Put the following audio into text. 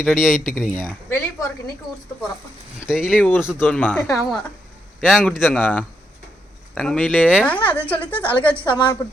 Ready ஆகிட்டு இருக்கிறீங்க? வெளியே போறதுக்கு இன்னைக்கு ஊர் சுத்த போறோம். டெய்லி ஊர் சுத்தணுமா? ஆமா. ஏன் குட்டி தங்க தங்கமயிலே? நாங்களும் அதை சொல்லித்தான் அழுகாச்சி சமாதானப்படுத்தி.